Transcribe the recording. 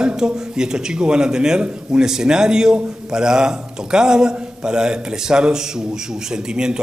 Y estos chicos van a tener un escenario para tocar, para expresar su sentimiento.